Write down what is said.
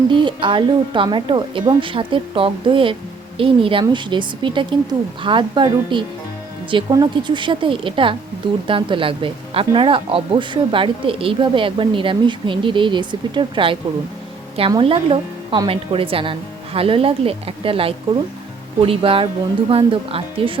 ভেন্ডি, আলু, টমেটো এবং সাথে টক দইয়ের এই নিরামিষ রেসিপিটা কিন্তু ভাত বা রুটি যে কোনো কিছুর সাথেই এটা দুর্দান্ত লাগবে। আপনারা অবশ্যই বাড়িতে এইভাবে একবার নিরামিষ ভেন্ডির এই রেসিপিটা ট্রাই করুন। কেমন লাগলো কমেন্ট করে জানান। ভালো লাগলে একটা লাইক করুন। পরিবার, বন্ধুবান্ধব, আত্মীয়।